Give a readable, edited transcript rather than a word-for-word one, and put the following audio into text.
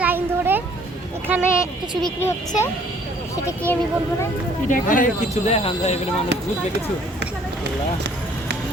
Line ধরে এখানে কিছু বিক্রি হচ্ছে, সেটা কি আমি বলবো না। কিছু দেখান যায়, এবারে মানুষ বুঝবে কিছু। আল্লাহ।